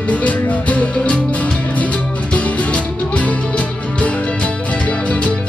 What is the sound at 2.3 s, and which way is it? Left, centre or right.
Music, left.